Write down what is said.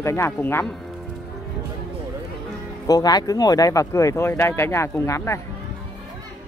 Cả nhà cùng ngắm. Cô gái cứ ngồi đây và cười thôi. Đây cả nhà cùng ngắm này.